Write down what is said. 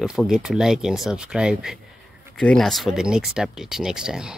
Don't forget to like and subscribe. Join us for the next update next time.